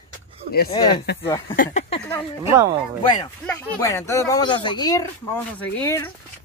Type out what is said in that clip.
Eso. Eso. Vamos, pues. Bueno, entonces vamos a seguir, vamos a seguir.